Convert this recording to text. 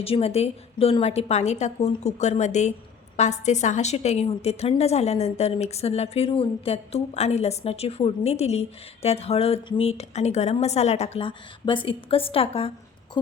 मध्ये 2 वाटी पाणी टाकून कुकरमध्ये 5 ते 6 शिट्या घेऊन ते थंड झाल्यानंतर मिक्सरला फिरवून त्यात तूप आणि लसणाची फोडणी दिली. त्यात हळद, मीठ आणि गरम मसाला टाकला. बस इतकंच टाका. खूप.